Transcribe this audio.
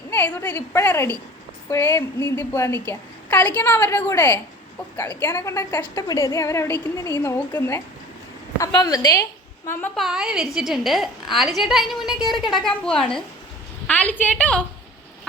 പിന്നെ ഏതോട്ട് ഇപ്പോഴേ റെഡി, ഇപ്പോഴേ നീന്തി പോകാൻ നിൽക്കുക. കളിക്കണോ അവരുടെ കൂടെ? ഓ, കളിക്കാനെ കൊണ്ടാ കഷ്ടപ്പെടുക. അവരവിടെ ഇരിക്കുന്നതിനെ ഈ നോക്കുന്നേ. അപ്പം ദേ മമ്മ പായ വിരിച്ചിട്ടുണ്ട്. ആലിച്ചേട്ടാ അതിന് മുന്നേ കയറി കിടക്കാൻ പോവാണ്. ആലിച്ചേട്ടോ.